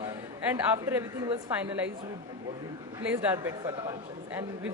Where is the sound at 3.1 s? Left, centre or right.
Centre.